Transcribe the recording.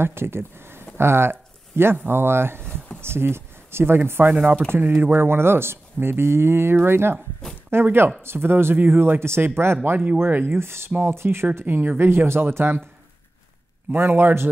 Kick it. Yeah, I'll see if I can find an opportunity to wear one of those. Maybe right now. There we go. So for those of you who like to say, Brad, why do you wear a youth small t-shirt in your videos all the time? I'm wearing a large.